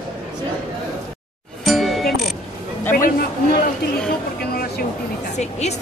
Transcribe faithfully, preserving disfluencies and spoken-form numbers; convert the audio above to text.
Tengo, pero no, no la utilizo porque no la sé utilizar. Sí.